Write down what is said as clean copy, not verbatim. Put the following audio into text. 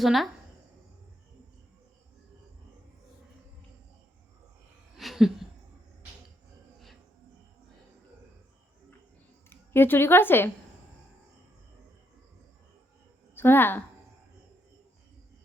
সোনা? কেউ চুরি করেছে সোনা?